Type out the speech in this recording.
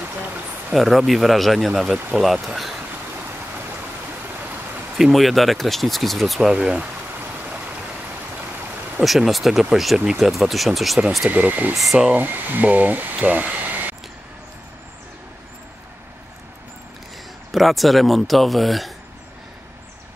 Robi wrażenie nawet po latach. Filmuje Darek Kraśnicki z Wrocławia. 18 października 2014 roku, sobota. Prace remontowe.